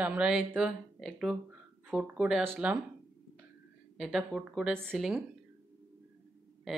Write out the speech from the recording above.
আমরা এই তো একটু ফুড করে আসলাম। এটা ফুড কোর্টের সিলিং।